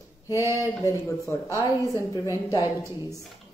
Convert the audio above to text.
hair, very good for eyes and prevent diabetes.